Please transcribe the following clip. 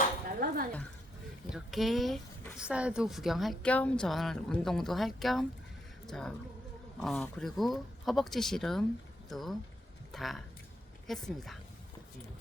날라다녀. 이렇게 풋살도 구경할 겸 저는 운동도 할 겸 그리고 허벅지 씨름도 다 했습니다.